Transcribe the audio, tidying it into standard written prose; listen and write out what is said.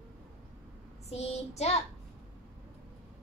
Si Cek.